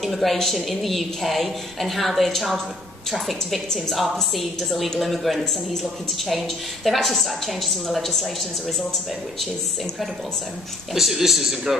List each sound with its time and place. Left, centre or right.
0.0 s speech: centre
10.9 s speech: centre